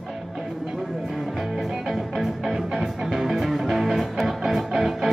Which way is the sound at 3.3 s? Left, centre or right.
Centre.